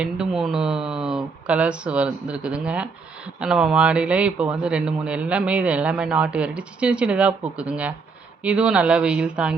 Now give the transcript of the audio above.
2-3 colours வந்துருக்குதுங்க. நம்ம மாடியில் இப்போ வந்து 2-3 எல்லாமே, இது எல்லாமே நாட்டு வெரைட்டி, சின்ன சின்னதாக பூக்குதுங்க. இதுவும் நல்லா வெயில் தாங்கி.